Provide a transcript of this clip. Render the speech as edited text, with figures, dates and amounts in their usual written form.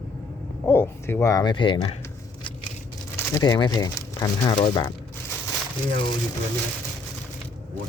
โอ้ ถือว่าไม่แพงนะ ไม่แพงไม่แพง1,500 บาท นี่เราอยู่ตรงนี้นะ